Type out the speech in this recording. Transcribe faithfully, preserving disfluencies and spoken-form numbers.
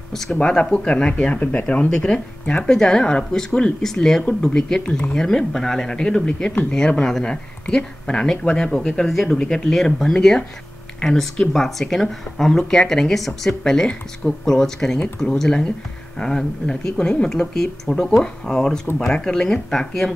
उसके बाद आपको करना है कि यहाँ पे बैकग्राउंड देख रहे हैं, यहाँ पे जाना है और आपको इसको इस लेयर को डुप्लीकेट लेयर में बना लेना, ठीक है। डुप्लीकेट लेयर बना देना है, ठीक है। बनाने के बाद यहाँ पे ओके कर दीजिए, डुप्लीकेट लेयर बन गया। एंड उसके बाद सेकेंड हम लोग क्या करेंगे, सबसे पहले इसको क्लोज करेंगे, क्लोज लाएंगे लड़की को नहीं मतलब कि फ़ोटो को, और इसको बड़ा कर लेंगे ताकि हम।